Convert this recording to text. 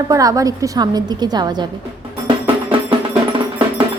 তারপর আবার একটু সামনের দিকে যাওয়া যাবে।